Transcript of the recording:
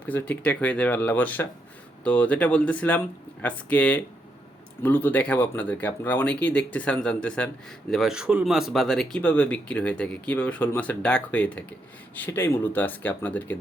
কিছু ঠিকঠাক হয়ে যাবে, আল্লাহ ভরসা। তো যেটা বলতেছিলাম, আজকে মূলত দেখাবো আপনাদেরকে, আপনারা অনেকেই দেখতে চান, জানতে চান যে ভাই শোল মাছ বাজারে কীভাবে বিক্রি হয়ে থাকে, কীভাবে শোল মাছের ডাক হয়ে থাকে, সেটাই মূলত আজকে আপনাদেরকে।